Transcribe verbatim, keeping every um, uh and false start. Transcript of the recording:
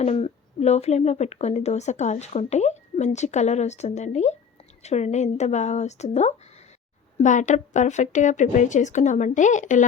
మనం లో ఫ్లేమ్లో పెట్టుకొని దోశ కాల్చుకుంటే మంచి కలర్ వస్తుందండి. చూడండి ఎంత బాగా వస్తుందో. బ్యాటర్ పర్ఫెక్ట్గా ప్రిపేర్ చేసుకున్నామంటే ఎలా.